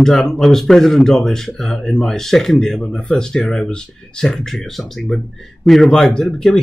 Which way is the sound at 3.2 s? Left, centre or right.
Centre.